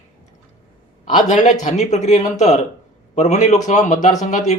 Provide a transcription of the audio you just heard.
आज झालेल्या छाननी प्रक्रियेनंतर परभणी लोकसभा मतदारसंघात.